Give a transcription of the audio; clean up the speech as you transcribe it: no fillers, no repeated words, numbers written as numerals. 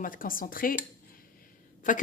Tomate concentrée.